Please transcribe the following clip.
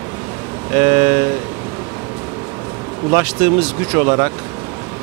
Ulaştığımız güç olarak.